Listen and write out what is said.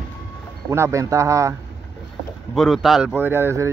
Una ventaja brutal, podría decir.